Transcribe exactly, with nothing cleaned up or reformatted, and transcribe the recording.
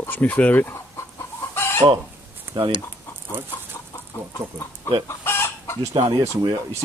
What's my favourite? Oh, down here. What? What, top of? Yeah. Just down here somewhere. You see.